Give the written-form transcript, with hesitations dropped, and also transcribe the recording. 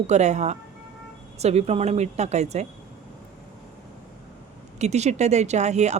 Cooker आहे हा. चवीप्रमाणे मीठ टाकायचं आहे. किती शिट्ट्या द्यायच्या हे.